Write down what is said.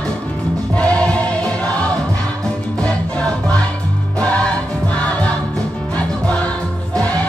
Lay it all down. Let your white bird smile up at the ones.